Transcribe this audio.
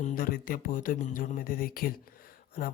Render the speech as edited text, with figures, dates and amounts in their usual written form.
सुंदररित्या पळतो बिनजोडमध्ये देखील. आणि.